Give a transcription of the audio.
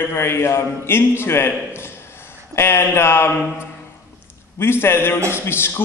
Very into it. And we said there used to be school.